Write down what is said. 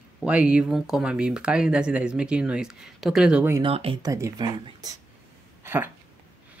Why you even come and be carrying that thing that is making noise? Talk less of when you now enter the environment. Ha.